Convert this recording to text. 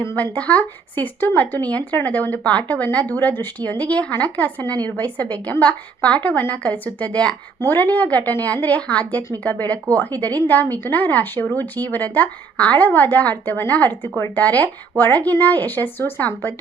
ಎಂಬಂತಹ ಶಿಸ್ತು ಮತ್ತು ನಿಯಂತ್ರಣದ ಒಂದು ಪಾಠವನ್ನು, ದೂರದೃಷ್ಟಿಯೊಂದಿಗೆ ಹಣಕಾಸನ್ನು ನಿರ್ವಹಿಸಬೇಕೆಂಬ ಪಾಠವನ್ನು ಕಲಿಸುತ್ತದೆ. ಮೂರನೆಯ ಘಟನೆ ಅಂದರೆ ಆಧ್ಯಾತ್ಮಿಕ ಬೆಳಕು. ಇದರಿಂದ ಮಿಥುನ ರಾಶಿಯವರು ಜೀವನದ ಆಳವಾದ ಅರ್ಥವನ್ನು ಅರಿತುಕೊಳ್ತಾರೆ. ಹೊರಗಿನ ಯಶಸ್ಸು, ಸಂಪತ್ತು.